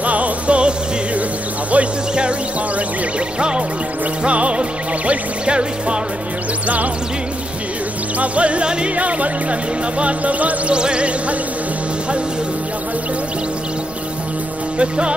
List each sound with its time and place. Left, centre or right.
0.0 s music: right
1.7 s speech: right
3.3 s music: right
8.2 s speech: right
10.7 s music: right
14.8 s music: right